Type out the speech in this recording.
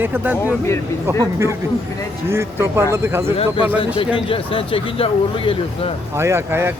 Ne kadar diyordun? 11 binde 11 bin. 9 bine çıktık. İyi toparladık, hazır Bülent Bey, toparlamışken. sen çekince uğurlu geliyorsun ha. Ayak ayak.